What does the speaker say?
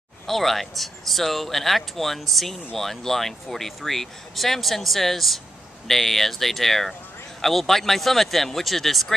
Alright, so in Act 1, Scene 1, line 43, Samson says, "Nay, as they dare, I will bite my thumb at them, which is a disgrace."